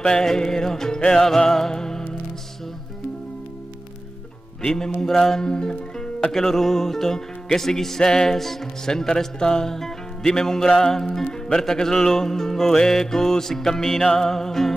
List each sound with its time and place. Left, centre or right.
0.1 s music: centre
4.6 s music: left
5.4 s music: left
6.3 s music: centre